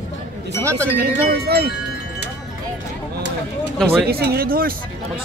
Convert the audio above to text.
Ising Red Horse ay. No, Ising Red Horse.